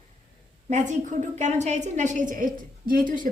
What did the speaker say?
magic ঘটুক কেন চাইছে না, সে যেহেতু সে